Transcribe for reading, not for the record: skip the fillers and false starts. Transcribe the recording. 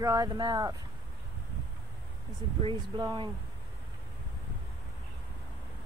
Dry them out. There's a breeze blowing.